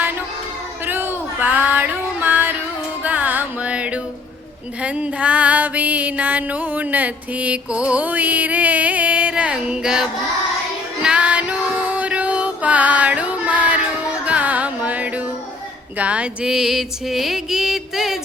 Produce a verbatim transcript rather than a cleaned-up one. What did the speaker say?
રૂપાળું મારું ગામડું, ધંધા વિનાનું નથી કોઈ રે રંગ નાનું રૂપાળું મારું ગામડું, ગાજે છે ગીત.